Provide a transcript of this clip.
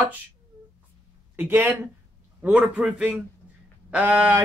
Again, waterproofing.